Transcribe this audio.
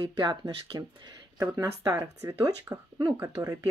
Пятнышки. Это вот на старых цветочках, ну, которые